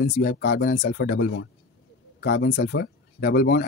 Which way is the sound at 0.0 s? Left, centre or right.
Left.